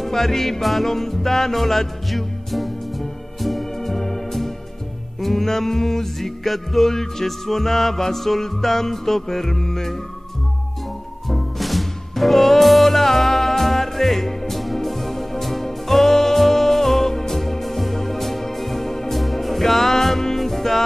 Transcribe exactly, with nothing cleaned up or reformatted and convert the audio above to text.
Spariva lontano laggiù. Una musica dolce suonava soltanto per me. Volare, oh, cantare.